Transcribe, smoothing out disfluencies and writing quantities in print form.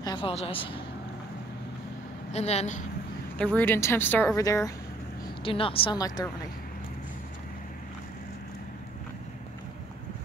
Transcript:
I apologize. And then the Rude and Tempstar over there do not sound like they're running.